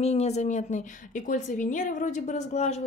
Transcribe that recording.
Менее заметный. И кольца Венеры вроде бы разглаживают.